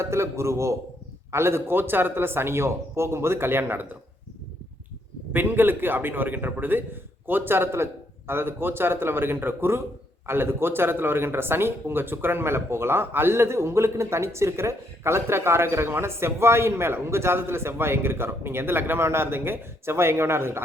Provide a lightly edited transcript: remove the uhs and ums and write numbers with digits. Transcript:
குருவோ அல்லது கோச்சாரத்தில் சனியோ போகும்போது கல்யாணம் நடந்துடும். பெண்களுக்கு அப்படின்னு வருகின்ற பொழுது கோச்சாரத்தில், அதாவது கோச்சாரத்தில் வருகின்ற குரு அல்லது கோச்சாரத்தில் வருகின்ற சனி உங்க சுக்கிரன் மேலே போகலாம். அல்லது உங்களுக்குன்னு தனிச்சிருக்கிற கலத்திர காரகிரகமான செவ்வாயின் மேலே, உங்க ஜாதகத்தில் செவ்வாய் எங்க இருக்காரோ, நீங்க எந்த லக்னமா வேணா இருந்தீங்க, செவ்வாய் எங்க வேணா இருந்தீங்க.